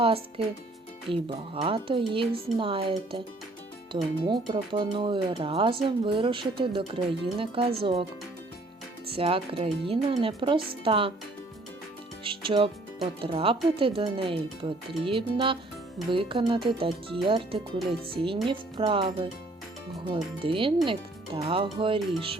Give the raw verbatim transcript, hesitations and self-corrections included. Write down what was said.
Казки і багато їх знаєте. Тому пропоную разом вирушити до країни казок. Ця країна непроста. Щоб потрапити до неї, потрібно виконати такі артикуляційні вправи: годинник та горішок.